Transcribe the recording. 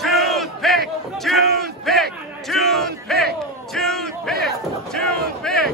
Toothpick! Toothpick! Toothpick! Toothpick! Toothpick!